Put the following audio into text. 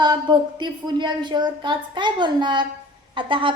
भक्ती फुल या विषयावर काच काय बोलणार? आता हा.